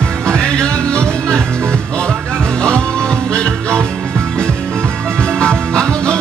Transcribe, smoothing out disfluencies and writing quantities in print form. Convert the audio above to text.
I ain't got no match, Lord, I got a long way to go. I'm a